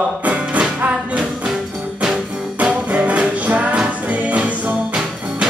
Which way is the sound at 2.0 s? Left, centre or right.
Centre.